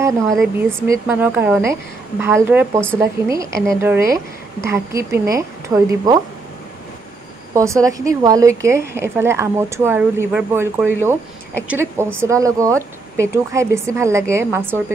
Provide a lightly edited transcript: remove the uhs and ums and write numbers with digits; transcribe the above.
নহ'লে 20 মিনিটমানৰ কাৰণে ভালদৰে পচলাখিনি এনেদৰে ঢাকি পিনে থৈ দিব। পচলাখিনি হোৱালৈকে এইফালে আমঠু আৰু লিভাৰ বইল কৰি লওঁ। একচুৱেলি পচলাৰ লগত পেটু খাই বেছি ভাল লাগে, মাছৰ।